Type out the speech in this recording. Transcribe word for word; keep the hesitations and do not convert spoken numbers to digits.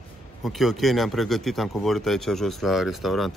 Ok, ok, ne-am pregătit, am coborât aici jos la restaurant.